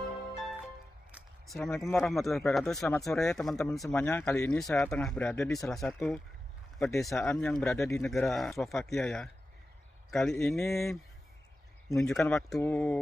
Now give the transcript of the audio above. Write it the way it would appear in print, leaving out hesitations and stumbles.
Assalamualaikum warahmatullahi wabarakatuh. Selamat sore teman-teman semuanya. Kali ini saya tengah berada di salah satu pedesaan yang berada di negara Slovakia ya. Kali ini menunjukkan waktu.